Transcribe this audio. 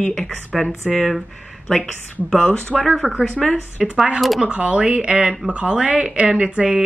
Expensive like bow sweater for Christmas. It's by Hope McCaulay, and it's a